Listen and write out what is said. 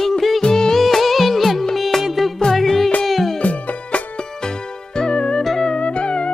இங்கு ஏன் என் மீது பழியே?